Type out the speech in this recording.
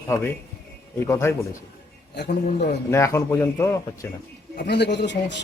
হবে, এই কথাই বলেছে। এখনো পর্যন্ত হয়নি? না, এখন পর্যন্ত হচ্ছে না। আপনাদের কতটা সমস্যা?